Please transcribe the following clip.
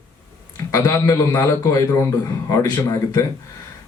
ಅದಾದ್ಮೇಲೆ ಒಂದು ನಾಲ್ಕು ಐದು ರೌಂಡ್ ಆಡಿಷನ್ ಆಗುತ್ತೆ.